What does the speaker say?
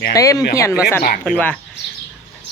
เต็มเฮียนว่าซั่นเพิ่นว่า